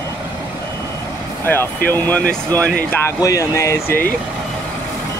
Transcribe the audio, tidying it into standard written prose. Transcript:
Aí, ó, filmando esses ônibus aí da Goianésia aí.